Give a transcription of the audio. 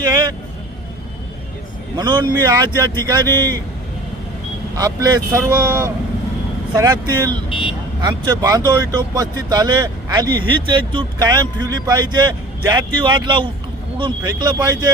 आहे. म्हणून मी आज या ठिकाणी आपले सर्व शहरातील आमचे बांधव इथं उपस्थित आले आणि हीच एकजूट कायम ठेवली पाहिजे. जातीवादला उकडून फेकलं पाहिजे.